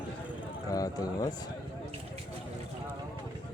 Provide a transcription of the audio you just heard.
কাতল মাছ।